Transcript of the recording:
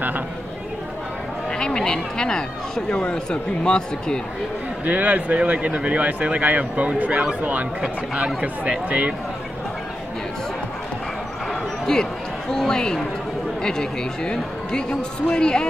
I'm an antenna. Shut your ass up, you monster kid. Didn't I say, like, in the video, I say, like, I have Bone Trassel on cassette tape? Yes. Get flamed, education. Get your sweaty ass.